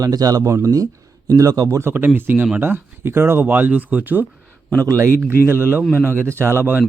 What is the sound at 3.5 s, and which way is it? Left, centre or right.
Speech, right.